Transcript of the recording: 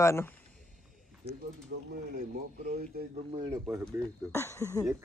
ગમે એને મોકરો હોય તો ગમે એને પાસે બેસતો. એક.